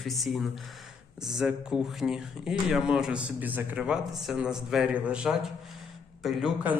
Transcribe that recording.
Професійно з кухні. І я можу собі закриватися, у нас двері лежать, пилюка.